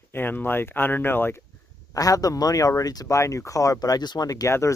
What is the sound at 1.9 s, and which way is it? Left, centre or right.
Speech, left.